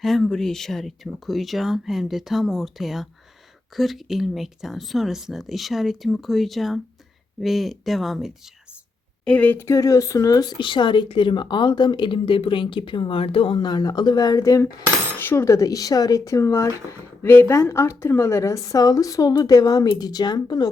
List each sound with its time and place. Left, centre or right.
0.0 s speech: centre
9.2 s speech: centre
9.6 s speech: left
10.6 s a woman's voice: left
13.5 s speech: left
15.2 s speech: left
15.4 s speech: left